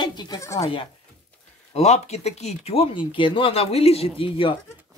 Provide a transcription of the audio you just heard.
Гляньте, какая. Лапки такие темненькие, но она вылежит ее.